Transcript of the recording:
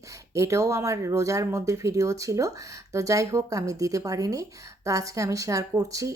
এটাও আমার রোজার মধ্যে ভিডিও ছিল, তো যাই হোক আমি দিতে পারিনি, তো আজকে আমি শেয়ার করছি।